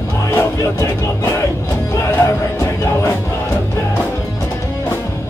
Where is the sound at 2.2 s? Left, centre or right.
Left.